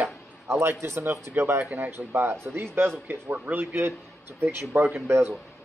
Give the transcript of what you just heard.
I like this enough to go back and actually buy it. So these bezel kits work really good to fix your broken bezel.